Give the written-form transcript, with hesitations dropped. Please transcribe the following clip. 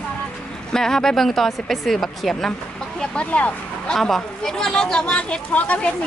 แม่พาไปเบิ่งต่อสิไปซื้อบักเขียบนำ บักเขียบเบิดแล้ว เอาบ่ ไปด้วยเราจะมาเฮ็ดเพาะกับเฮ็ด